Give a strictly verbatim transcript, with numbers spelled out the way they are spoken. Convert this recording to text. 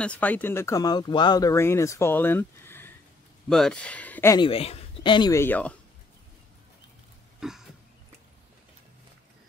Is fighting to come out while the rain is falling. But anyway, anyway, y'all.